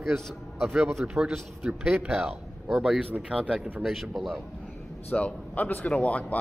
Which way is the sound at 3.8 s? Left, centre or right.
Centre.